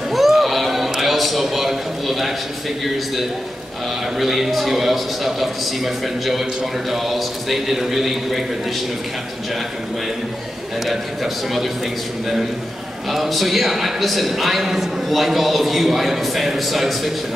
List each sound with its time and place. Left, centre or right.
0.1 s a sound: centre
4.2 s a man's voice: centre
6.9 s a man's voice: centre
13.1 s a man's voice: centre